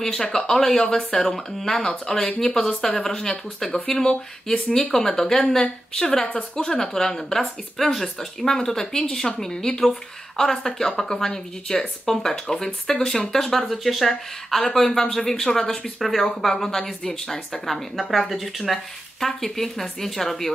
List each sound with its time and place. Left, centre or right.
0.0 s a woman's voice: centre
6.6 s speech: centre
11.7 s a woman's voice: left
13.7 s speech: centre